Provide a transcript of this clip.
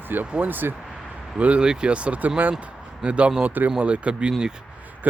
Японці, великий асортимент. Недавно отримали кабінник.